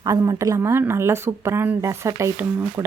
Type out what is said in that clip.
அது மட்டும் இல்லாமல் நல்லா சூப்பரான டெசர்ட் ஐட்டமும் கூட.